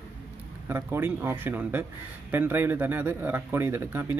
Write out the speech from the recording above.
Recording ഓപ്ഷനുണ്ട്. Pen ഡ്രൈവിൽ തന്നെ അത് റെക്കോർഡ് ചെയ്തെടുക്കാം. പിന്നെ.